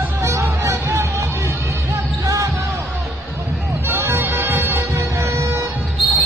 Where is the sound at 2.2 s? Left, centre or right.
Right.